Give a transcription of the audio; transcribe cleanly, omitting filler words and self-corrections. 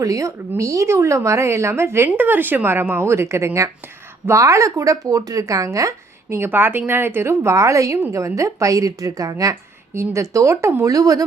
மீதி உள்ள மரம் எல்லாமே 2 வருஷ மரமாகவும் இருக்குதுங்க. வாழை கூட போட்டிருக்காங்க. நீங்கள் பார்த்தீங்கன்னாலே தெரியும், வாழையும் இங்கே வந்து பயிரிட்டிருக்காங்க. இந்த தோட்டம் முழுவதும்.